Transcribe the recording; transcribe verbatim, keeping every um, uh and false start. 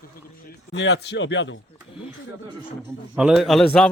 Nie jadł się obiadu. Ale, ale za.